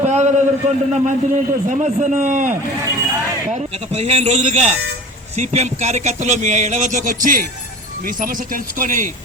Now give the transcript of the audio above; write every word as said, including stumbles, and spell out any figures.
పేదలు ఎదుర్కొంటున్న మంచినీటి సమస్యను గత పదిహేను రోజులుగా సిపిఎం కార్యకర్తలు మీ ఇళ్ల వద్దకు వచ్చి మీ సమస్య తెలుసుకొని.